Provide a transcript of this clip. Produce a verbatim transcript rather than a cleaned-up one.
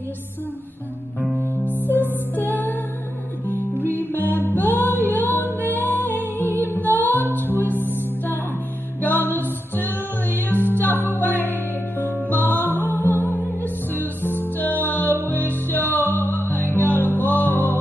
You something, sister. Remember your name, no twister. Gonna steal your stuff away. My sister, we sure got a hold.